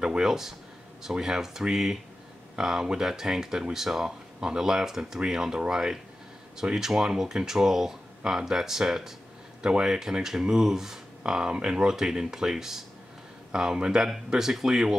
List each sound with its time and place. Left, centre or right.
0.0 s speech: centre